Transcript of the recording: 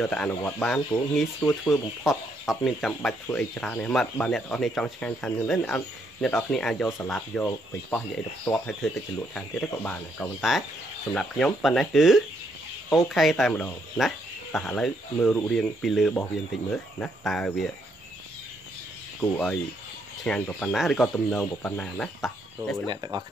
យកទៅអនុវត្តបានព្រោះងាយស្រួលធ្វើបំផុតអត់មានចាំបាច់ធ្វើអីច្រើនទេមកបើអ្នកទាំងអស់គ្នាចង់ឆ្ងាញ់ថែមទៀតអ្នកទាំងអស់គ្នាអាចយកសាឡាត់យកប៉េងប៉ោះយកអីទៅផ្ទាប់ហើយធ្វើទឹកជ្រលក់ថែមទៀតក៏បានដែរក៏ប៉ុន្តែសម្រាប់ខ្ញុំប៉ុណ្ណេះគឺ OK តែម្ដងណាតោះឥឡូវមើលរូបរាងពីលើរបស់វាបន្តិចមើលណាតើវាគួរឲ្យឆ្ងាញ់ប៉ុណ្ណាឬក៏ទំនងប៉ុណ្ណាណាតោះអ្នកទាំងអស់។